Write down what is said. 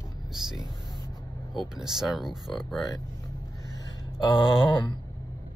Let's see. Open the sunroof up, right?